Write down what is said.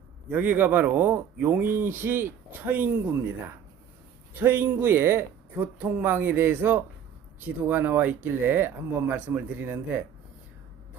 여기가 바로 용인시 처인구입니다. 처인구의 교통망에 대해서 지도가 나와 있길래 한번 말씀을 드리는데,